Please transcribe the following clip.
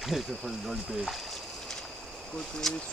Ese fue el golpe. Golpe.